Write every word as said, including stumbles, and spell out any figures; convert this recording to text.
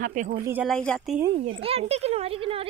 यहाँ पे होली जलाई जाती है। ये देखो। आंटी किनारे किनारे।